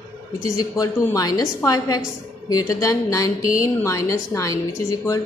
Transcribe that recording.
which is equal to minus 5x greater than 19 minus 9, which is equal.